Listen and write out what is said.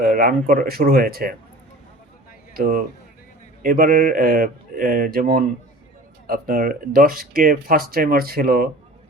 Run করা শুরু হয়েছে। তো এবারের যেমন আপনার 10K first timer ছিল।